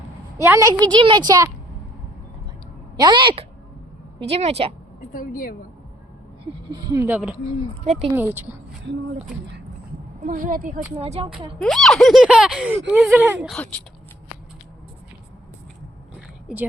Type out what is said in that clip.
Janek, widzimy cię! Janek! Widzimy cię. Tam nie ma. Dobra, lepiej nie idźmy. No lepiej nie. Może lepiej chodźmy na działkę? Nie, nie, nie. Chodź tu. Idziemy.